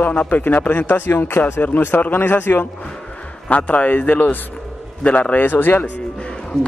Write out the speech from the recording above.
A una pequeña presentación que va a hacer nuestra organización a través de las redes sociales.